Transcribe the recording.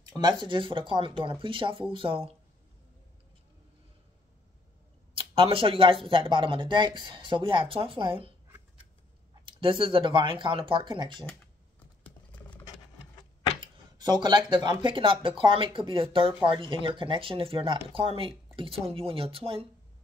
Messages for the karmic during the pre-shuffle. So I'm going to show you guys what's at the bottom of the decks. So we have Twin Flame. This is a divine counterpart connection. So collective, I'm picking up the karmic could be the third party in your connection if you're not the karmic between you and your twin.